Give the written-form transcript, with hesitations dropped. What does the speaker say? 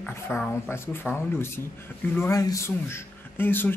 À Pharaon, parce que Pharaon lui aussi, il aura un songe. Un songe.